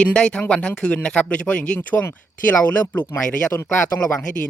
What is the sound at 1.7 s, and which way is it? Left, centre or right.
Speech, left.